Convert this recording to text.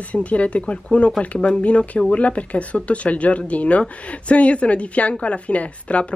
Sentirete qualcuno, qualche bambino che urla perché sotto c'è il giardino. Io sono di fianco alla finestra.